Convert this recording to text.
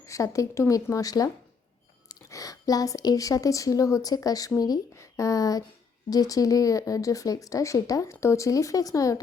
সাথে একটু মিট মশলা, প্লাস এর সাথে ছিল হচ্ছে কাশ্মীরি যে চিলি যে ফ্লেক্সটা সেটা, তো চিলি ফ্লেক্স নয় ওটা।